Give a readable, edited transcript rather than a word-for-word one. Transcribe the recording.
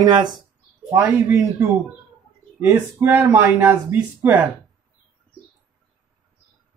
Minus 5 into a square minus b square.